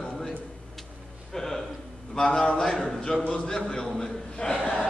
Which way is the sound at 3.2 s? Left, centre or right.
Left.